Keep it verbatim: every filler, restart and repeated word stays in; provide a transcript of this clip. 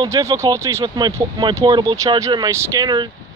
Difficulties with my my portable charger and my scanner.